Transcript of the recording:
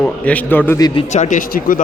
ಎಷ್ಟು ದೊಡ್ಡದಿದ್ದು ಚಾಟ್, ಎಷ್ಟು ಚಿಕ್ಕದು.